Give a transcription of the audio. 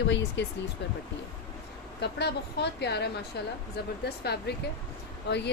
वही इसके स्लीव्स पर पट्टी है। कपड़ा बहुत प्यारा है माशाल्लाह, ज़बरदस्त फैब्रिक है। और ये।